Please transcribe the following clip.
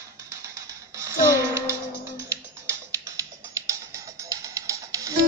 So.